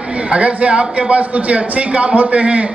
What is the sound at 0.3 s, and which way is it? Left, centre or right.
A man's voice, right.